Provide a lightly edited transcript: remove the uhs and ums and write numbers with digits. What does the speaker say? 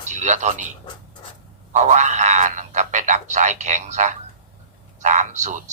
สิเหลือเท่านี้ เพราะว่า5นั่นก็ไปดับสายแข็งซะ3สูตร